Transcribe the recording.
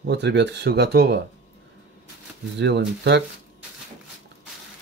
Вот, ребят, все готово. Сделаем так.